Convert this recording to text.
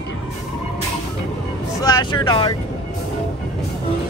Slasher Dark.